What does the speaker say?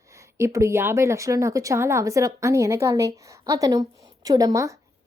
ఇప్పుడు 50 లక్షలు నాకు చాలా అవసరం అని వెనకాలనే అతను, చూడమ్మా.